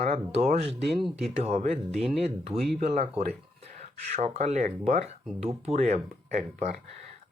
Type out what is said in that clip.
10 দিন দিতে হবে, দিনে 2 বেলা করে, সকালে একবার, দুপুরে একবার।